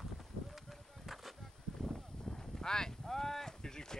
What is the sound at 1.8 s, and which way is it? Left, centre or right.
Clip-clop, centre.